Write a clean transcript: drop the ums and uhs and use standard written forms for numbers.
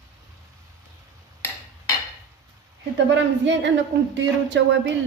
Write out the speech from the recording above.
حيت دابا راه مزيان انكم ديروا التوابل.